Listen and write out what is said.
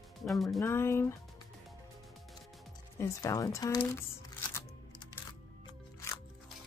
Number 9 is Valentine's.